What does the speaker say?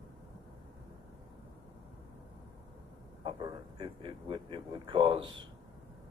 It would cause.